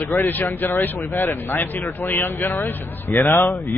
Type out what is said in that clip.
The greatest young generation we've had in 19 or 20 young generations. You know,